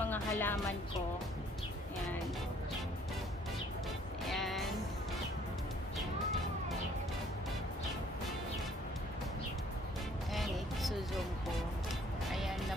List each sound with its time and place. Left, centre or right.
0.1 s music: centre
4.3 s music: centre
10.3 s music: centre